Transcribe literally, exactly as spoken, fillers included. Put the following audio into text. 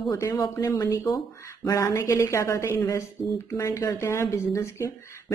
होते हैं वो अपने मनी को बढ़ाने के लिए क्या करते हैं, इन्वेस्टमेंट करते हैं बिजनेस के।